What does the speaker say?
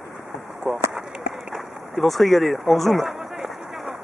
Quoi? Ils vont se régaler là, en zoom.